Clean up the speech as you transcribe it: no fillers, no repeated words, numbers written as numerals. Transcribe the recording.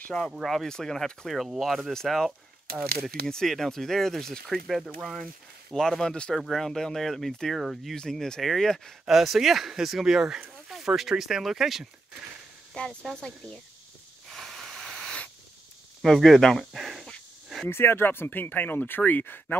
Shop. We're obviously going to have to clear a lot of this out, but if you can see it down through there, there's this creek bed that runs, a lot of undisturbed ground down there. That means deer are using this area. So yeah, this is going to be our first tree stand location. Dad, it smells like deer. Smells good, don't it? Yeah. You can see I dropped some pink paint on the tree. Now